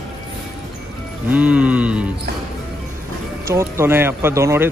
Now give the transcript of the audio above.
ちょっとね、やっぱりどの列